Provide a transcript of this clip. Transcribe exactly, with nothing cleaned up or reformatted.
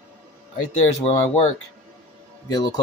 Right there is where I work. Get a little closer.